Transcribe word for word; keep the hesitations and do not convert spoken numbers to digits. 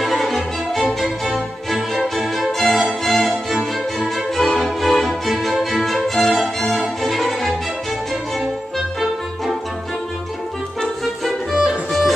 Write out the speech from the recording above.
(no speech)